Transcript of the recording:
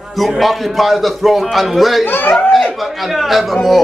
Who occupies the throne and reigns forever and evermore.